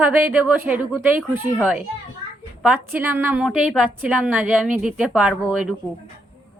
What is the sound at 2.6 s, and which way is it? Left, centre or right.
A woman's voice, centre.